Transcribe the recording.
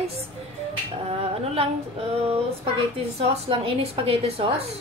Ano lang, spaghetti sauce lang, any spaghetti sauce.